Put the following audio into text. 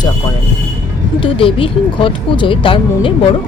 করেন, কিন্তু দেবীহীন ঘট পুজোয় তার মনে বড়